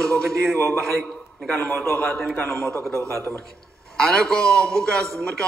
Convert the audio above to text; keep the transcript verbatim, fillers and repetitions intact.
Markuu ka diiday waa baxay, ninkaana mooto qaatay, ninkaana mooto ka daba qaatay markii. Anagoo bugaas markaa.